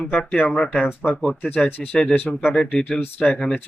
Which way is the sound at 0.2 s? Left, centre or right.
Centre.